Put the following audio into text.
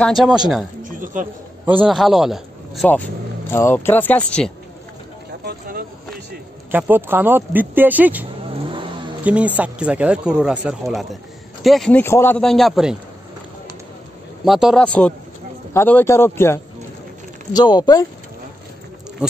Qancha mashina? 340. O'zini haloli, sof. Hop, kraskasichi? Kapot, qanot, bitta eshik. Kapot, qanot, bitta eshik. 2008 akalar, ko'raverasizlar holati. Texnik holatidan gapiring. Motor расход, ходовой коробка. Javob.